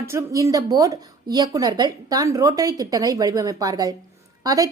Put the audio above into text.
மற்றும் இந்த போர்டு இயக்குநர்கள் தான் ரோட்டரி திட்டங்களை வடிவமைப்பார்கள். அதை.